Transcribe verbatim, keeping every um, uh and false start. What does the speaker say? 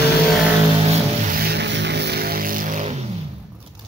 (no speech)